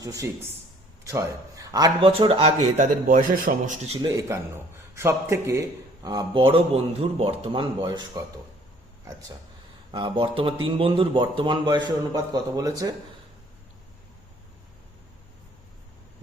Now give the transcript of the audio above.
6 6। 8 বছর আগে তাদের বয়সের সমষ্টি ছিল 51। সব থেকে বড় বন্ধুর বর্তমান বয়স কত? আচ্ছা, বর্তমান তিন বন্ধুর বর্তমান বয়সের অনুপাত কত বলেছে?